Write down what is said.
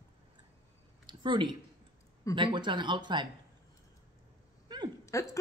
Fruity. Like what's on the outside. It's good.